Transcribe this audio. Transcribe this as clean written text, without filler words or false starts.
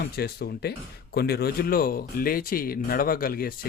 చేస్తూ ఉంటే కొన్ని రోజుల్లో లేచి నడవగలిగే.